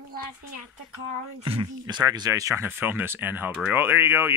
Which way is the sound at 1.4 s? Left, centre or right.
Centre.